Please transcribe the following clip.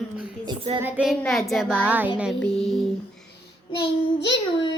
കിസ്സത്തിൻ അജബായ് നബി. നെഞ്ചിനുള്ളിൽ.